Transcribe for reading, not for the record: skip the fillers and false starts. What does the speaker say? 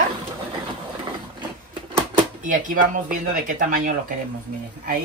Y aquí vamos viendo de qué tamaño lo queremos, miren. Ahí.